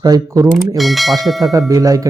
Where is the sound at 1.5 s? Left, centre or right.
Right.